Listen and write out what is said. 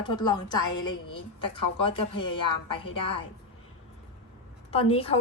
ทดลองใจอะไรอย่างนี้ แต่เขาก็จะพยายามไปให้ได้ ตอนนี้เขา